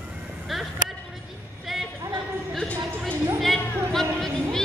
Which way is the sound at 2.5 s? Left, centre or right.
Centre.